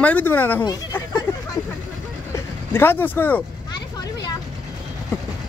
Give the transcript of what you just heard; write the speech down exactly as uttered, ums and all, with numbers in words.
मैं भी तो बना रहा हूँ, दिखा तो उसको। अरे सॉरी भैया।